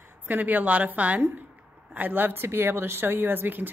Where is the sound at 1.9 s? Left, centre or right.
Right.